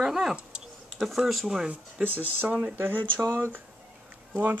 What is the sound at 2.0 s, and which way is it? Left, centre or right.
Speech, right.